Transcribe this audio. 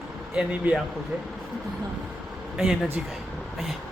એની બે આંખો છે. અહીંયા નજીક આવી, અહીંયા.